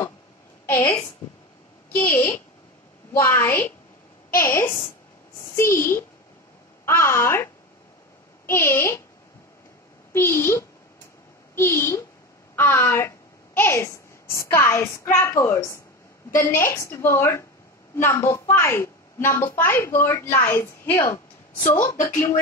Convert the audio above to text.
S K Y S C R A P E R S. Skyscrapers. The next word, number 5. Number 5 word lies here. So the clue